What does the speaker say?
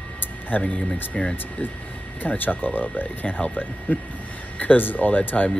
Having a human experience, you kind of chuckle a little bit. You can't help it. Because all that time